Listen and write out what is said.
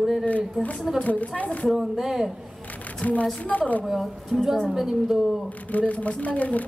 노래를 이렇게 하시는 걸 저희도 차에서 들었는데 정말 신나더라고요. 김조한 선배님도 노래 정말 신나게 해주셨고.